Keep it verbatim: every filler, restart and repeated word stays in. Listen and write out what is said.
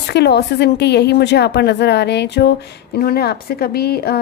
के लॉसेस इनके यही मुझे यहाँ पर नज़र आ रहे हैं, जो इन्होंने आपसे कभी।